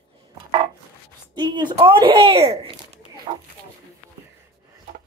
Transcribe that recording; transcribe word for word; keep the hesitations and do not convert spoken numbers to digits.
This thing is on here.